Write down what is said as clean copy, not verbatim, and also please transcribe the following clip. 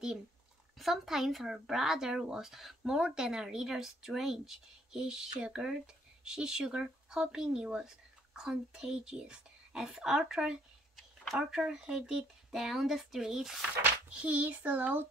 Sometimes her brother was more than a little strange. She sugared, hoping it was contagious. As Arthur headed down the street, he slowed.